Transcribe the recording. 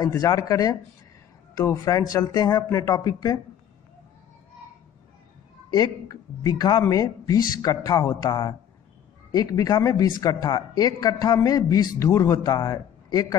इंतज़ार करें। तो फ्रेंड्स चलते हैं अपने टॉपिक पे। एक बीघा में 20 कट्ठा होता है। एक बीघा में 20 कट्ठा, एक कट्ठा में 20 धूर होता है। एक।